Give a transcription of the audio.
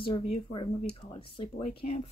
This is a review for a movie called Sleepaway Camp.